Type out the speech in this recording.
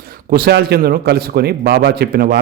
కుశాల్ చంద్ను కలుసుకొని బాబా చెప్పిన